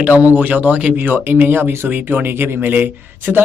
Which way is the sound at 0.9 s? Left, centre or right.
Right.